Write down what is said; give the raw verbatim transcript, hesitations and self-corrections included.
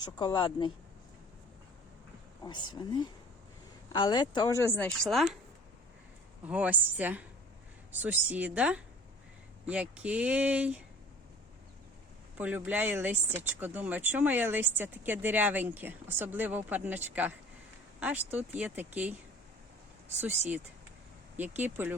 Шоколадний. Ось вони. Але теж знайшла гостя, сусіда, який полюбляє листячко. Думаю, що моє листя таке дирявеньке, особливо в парничках. Аж тут є такий сусід, який полюбляє.